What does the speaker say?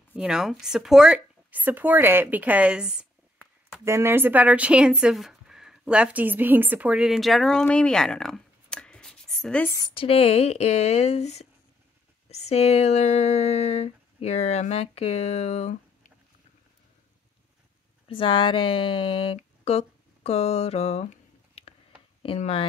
You know, support it, because then there's a better chance of lefties being supported in general, maybe. I don't know. So this today is Sailor Yurameku Zare Kokoro in my